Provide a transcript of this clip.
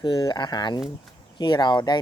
คืออาหารที่เราได้